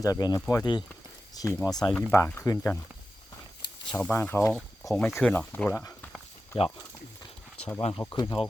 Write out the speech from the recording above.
จะเป็นพวกที่ขี่มอเตอร์ไซค์วิบากขึ้นกัน ชาวบ้านเขาคงไม่ขึ้นหรอกดูแล้ว หยอก ชาวบ้านเขาขึ้นเขา